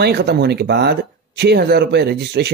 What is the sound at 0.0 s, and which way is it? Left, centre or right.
Speech, right.